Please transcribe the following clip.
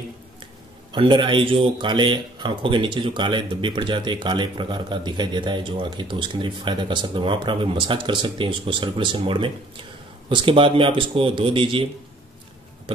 Under आई जो काले आंखों के नीचे जो काले धब्बे पड़ जाते हैं, काले प्रकार का दिखाई देता है जो आंखें, तो उसके अंदर भी फायदा कर सकते हैं। वहाँ पर आप मसाज कर सकते हैं उसको सर्कुलेशन मोड में। उसके बाद में आप इसको धो दीजिए।